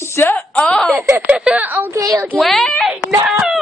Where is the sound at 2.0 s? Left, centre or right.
Right.